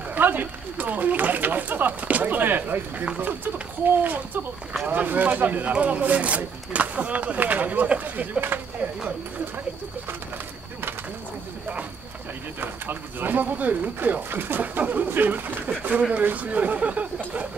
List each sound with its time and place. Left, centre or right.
0.1 s speech: right
12.5 s speech: right